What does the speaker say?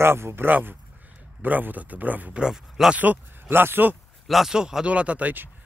Bravo, bravo. Bravo, tată, bravo, bravo. Las-o, las-o, las-o. Adu-o la tata aici.